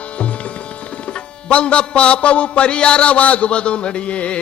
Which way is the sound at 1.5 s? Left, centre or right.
Left.